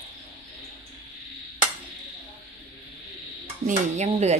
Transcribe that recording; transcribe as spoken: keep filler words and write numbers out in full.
นี่ยังเหลือ